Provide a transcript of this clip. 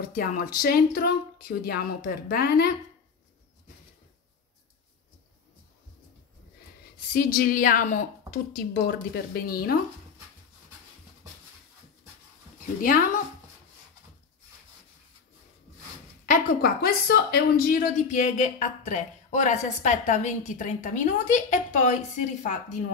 Portiamo al centro, chiudiamo per bene, sigilliamo tutti i bordi per benino, chiudiamo. Ecco qua, questo è un giro di pieghe a 3. Ora si aspetta 20-30 minuti e poi si rifà di nuovo.